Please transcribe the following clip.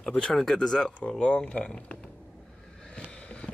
I've been trying to get this out for a long time.